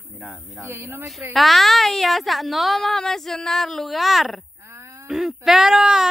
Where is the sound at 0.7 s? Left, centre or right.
Right.